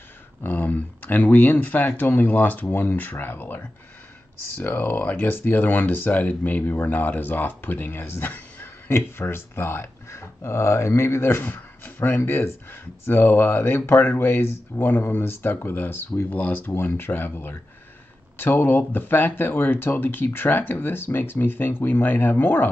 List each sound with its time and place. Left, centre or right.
0.4 s speech: left
16.7 s speech: left